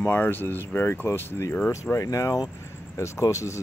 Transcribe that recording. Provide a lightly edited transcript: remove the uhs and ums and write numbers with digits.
Mars is very close to the Earth right now, as close as